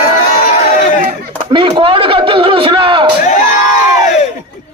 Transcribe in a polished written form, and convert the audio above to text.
మీ కోడి కత్తులు చూసినా.